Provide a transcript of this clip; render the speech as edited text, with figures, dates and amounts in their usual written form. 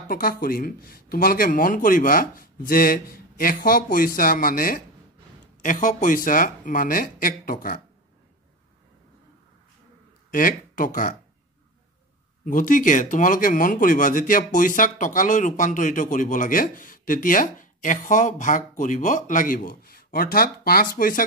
প্ৰকাশ কৰিম। তোমালোকে মন কৰিবা যে 100 পইচা মানে 1 টকা, 1 টকা। গতিকে তোমালোকে মন কৰিবা, যেতিয়া পইচাক টকালৈ ৰূপান্তৰিত কৰিব লাগে, তেতিয়া 100 ভাগ কৰিব লাগিব। অৰ্থাৎ 5 পইচাক।